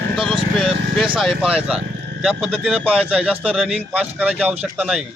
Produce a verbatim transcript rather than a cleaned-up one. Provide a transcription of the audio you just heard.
तुमचा जो स्पे स्पेस आहे पळायचा, त्या पद्धतीने पळायचा आहे. जास्त रनिंग फास्ट करायची आवश्यकता नाही.